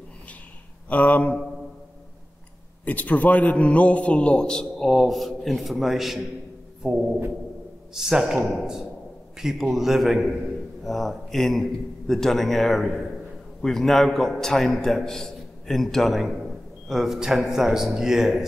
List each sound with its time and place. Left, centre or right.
0.8 s a man's voice: left
2.8 s a man's voice: left
4.7 s a man's voice: centre
9.4 s a man's voice: centre